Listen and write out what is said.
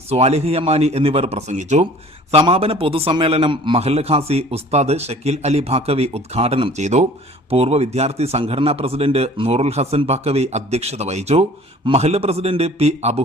സ്വാലിഹ് യമാനി എന്നിവർ പ്രസംഗിച്ചു. സമാപന പൊതുസമ്മേളനം മഹല്ല് ഖാസി ഉസ്താദ് ഷക്കീൽ അലി ബാഖവി ഉദ്ഘാടനം ചെയ്തു. പൂർവ്വ വിദ്യാർത്ഥി സംഘടനാ പ്രസിഡന്റ് നൂറുൽ ഹസൻ ബാഖവി അധ്യക്ഷത വഹിച്ചു. മഹല്ല് പ്രസിഡന്റ് പി അബു.